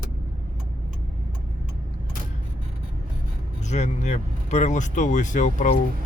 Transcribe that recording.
Вже не перелаштовуюся у праву.